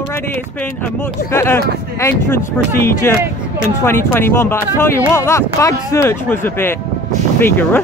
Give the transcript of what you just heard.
Already it's been a much better entrance procedure than 2021, but I tell you what, that bag search was a bit vigorous.